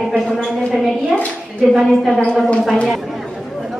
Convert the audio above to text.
El personal de enfermería les van a estar dando acompañamiento.